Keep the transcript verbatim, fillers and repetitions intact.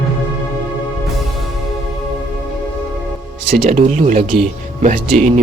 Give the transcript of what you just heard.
Sejak dulu lagi, masjid ini.